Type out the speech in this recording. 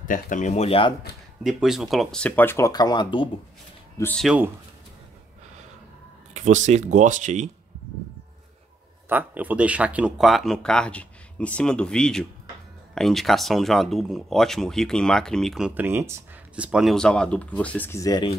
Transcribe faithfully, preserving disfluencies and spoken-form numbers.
A terra tá meio molhada. Depois vou colo-, você pode colocar um adubo do seu que você goste aí, tá? Eu vou deixar aqui no qua-, no card, em cima do vídeo, a indicação de um adubo ótimo, rico em macro e micronutrientes. Vocês podem usar o adubo que vocês quiserem.